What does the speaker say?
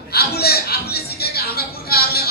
आफूले सिकेका हाम्रा पुर्खाहरूले।